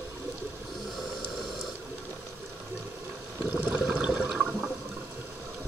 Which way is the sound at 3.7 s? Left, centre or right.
Centre.